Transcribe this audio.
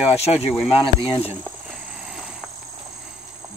I showed you we mounted the engine.